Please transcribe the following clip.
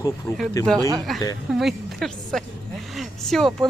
Фрукти, мийте. Мийте все. Все.